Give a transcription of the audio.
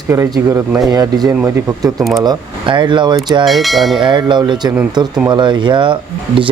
करायची गरज नाही. ह्या डिझाईनमध्ये फक्त तुम्हाला ॲड लावायचे आहेत आणि ॲड लावल्याच्या नंतर तुम्हाला ह्या डिझाईन.